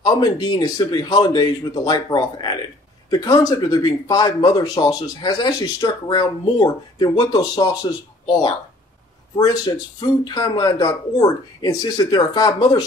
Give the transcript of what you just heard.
Almondine is simply hollandaise with the light broth added. The concept of there being 5 mother sauces has actually stuck around more than what those sauces are. For instance, foodtimeline.org insists that there are 5 mother